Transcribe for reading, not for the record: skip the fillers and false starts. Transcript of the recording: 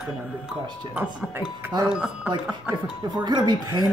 Open-ended questions. Oh my God. Like, if we're going to be paying